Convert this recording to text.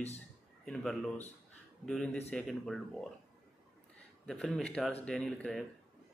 In Belarus during the Second World War. The film stars Daniel Craig.